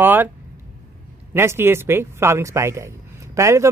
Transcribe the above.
और next years पे flowering spike आएगी। पहले तो।